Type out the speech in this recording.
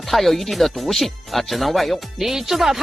它有一定的毒性啊，只能外用。你知道它。